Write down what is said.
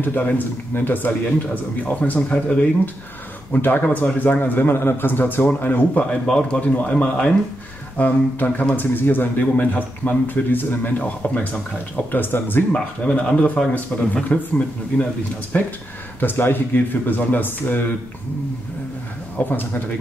Darin sind, nennt das salient, also irgendwie Aufmerksamkeit erregend. Und da kann man zum Beispiel sagen, also wenn man in einer Präsentation eine Hupe einbaut, baut die nur einmal ein, dann kann man ziemlich sicher sein, in dem Moment hat man für dieses Element auch Aufmerksamkeit. Ob das dann Sinn macht, wenn eine andere Frage müsste man dann verknüpfen mit einem inhaltlichen Aspekt. Das Gleiche gilt für besonders aufmerksamkeitserregende